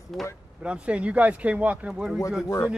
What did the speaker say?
What? But I'm saying you guys came walking up. What are we doing?